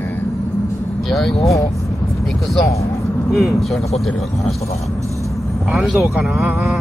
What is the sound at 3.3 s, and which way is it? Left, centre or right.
Speech, centre.